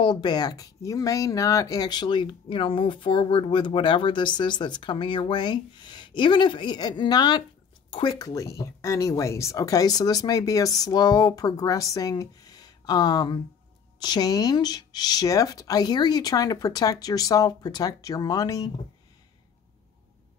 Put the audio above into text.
Hold back. You may not actually, you know, move forward with whatever this is that's coming your way, even if not quickly anyways. Okay, so this may be a slow progressing change, shift. I hear you trying to protect yourself, protect your money.